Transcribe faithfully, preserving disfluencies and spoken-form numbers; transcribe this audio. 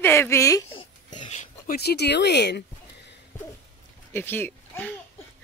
Baby, what you doing? If you...